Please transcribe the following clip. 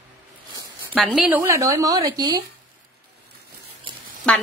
Bánh mì nú là đôi mớ rồi chị. Bánh.